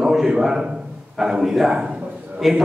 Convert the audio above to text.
No llevar a la unidad. Es